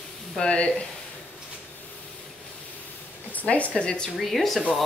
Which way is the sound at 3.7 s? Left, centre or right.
Left.